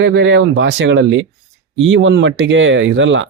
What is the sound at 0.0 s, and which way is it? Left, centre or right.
Speech, right.